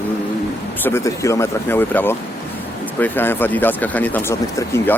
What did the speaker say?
przebytych kilometrach miały prawo. Więc pojechałem w adidaskach, a nie tam w żadnych trekkingach.